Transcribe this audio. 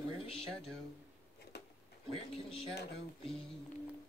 Where is Shadow? Where can Shadow be?